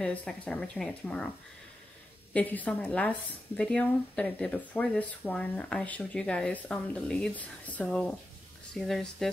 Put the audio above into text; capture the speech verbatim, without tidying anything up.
Because like I said, I'm returning it tomorrow. If you saw my last video that I did before this one, I showed you guys um the leads. So see, there's this.